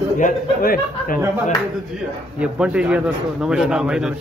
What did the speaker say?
यार ओए ये बंटी जी है दोस्तों, नमस्कार भाई, नमस्कार।